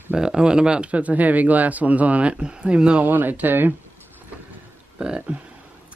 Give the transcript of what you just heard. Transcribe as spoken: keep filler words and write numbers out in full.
But I wasn't about to put the heavy glass ones on it, even though I wanted to. But